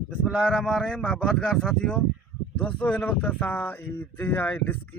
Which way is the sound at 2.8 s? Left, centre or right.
Left.